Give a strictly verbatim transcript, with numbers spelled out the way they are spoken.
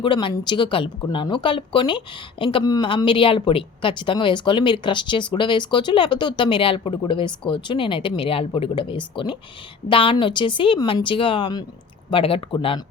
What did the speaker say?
కూడా మంచిగా కలుపుకున్నాను. కలుపుకొని ఇంకా మిరియాల పొడి ఖచ్చితంగా వేసుకోవాలి. మీరు క్రష్ చేసి కూడా వేసుకోవచ్చు, లేకపోతే ఉత్త మిరియాల పొడి కూడా వేసుకోవచ్చు. నేనైతే మిరియాల పొడి కూడా వేసుకొని దాన్ని వచ్చేసి మంచిగా వడగట్టుకున్నాను.